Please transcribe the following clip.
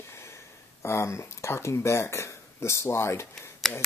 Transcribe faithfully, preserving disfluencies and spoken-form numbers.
Um, cocking back the slide. That has